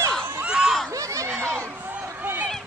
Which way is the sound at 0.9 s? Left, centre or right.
Right.